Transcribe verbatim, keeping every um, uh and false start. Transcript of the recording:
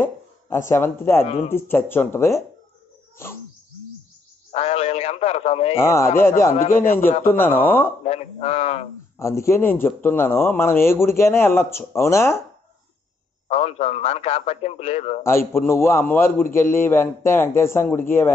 ఆ seventh day Adventist church ఉంటుంది. ఆ, వీళ్ళకి అంటారు స్వామి. ఆ, అదే అదే అందుకే నేను చెప్తున్నాను, దానికి ఆ, అందుకే నేను చెప్తున్నాను మనం ఏ గుడికైనా వెళ్ళొచ్చు, అవునా? అవును స్వామి, మనకు ఆ పట్టింపు లేదు. ఆ, ఇప్పుడు నువ్వు అమ్మవారి గుడికి వెళ్ళి వెంటనే వెంకటేశ్వర స్వామి గుడికి.